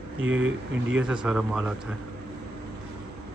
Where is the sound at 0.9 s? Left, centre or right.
Centre.